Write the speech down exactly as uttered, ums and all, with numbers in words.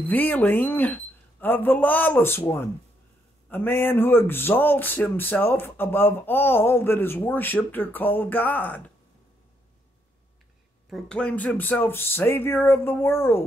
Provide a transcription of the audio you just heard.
Revealing of the lawless one, a man who exalts himself above all that is worshipped or called God, proclaims himself Savior of the world.